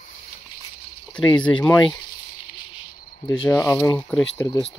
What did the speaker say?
30 mai, deja avem creșteri destul.